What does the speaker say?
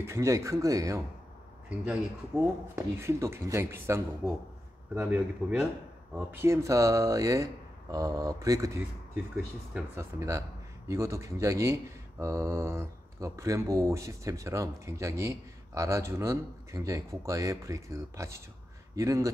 굉장히 큰 거예요. 굉장히 크고 이 휠도 굉장히 비싼 거고, 그 다음에 여기 보면 PM사의 브레이크 디스크 시스템을 썼습니다. 이것도 굉장히 그 브렘보 시스템처럼 굉장히 알아주는 굉장히 고가의 브레이크 파츠죠. 이런 것.